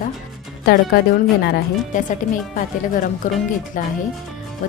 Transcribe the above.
तडका देऊन घेणार आहे. त्यासाठी मी एक पातेलं गरम करून घेतलं आहे व.